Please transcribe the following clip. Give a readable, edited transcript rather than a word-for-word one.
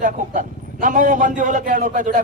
ದುಡ್ಯಾಕ ಹೋಗ್ತಾರೆ. ನಮ್ಮವ್ವ ಮಂದಿ ಹೊಲಕ್ಕೆ 200 ರೂಪಾಯಿ ದುಡ್ಯಾಕ.